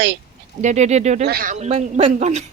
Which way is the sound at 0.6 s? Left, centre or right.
Right.